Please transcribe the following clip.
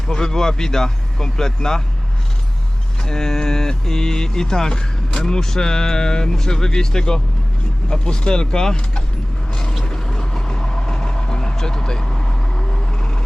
Bo by była bida kompletna. I tak, muszę wywieźć tego apustelka. Kurczę, tutaj.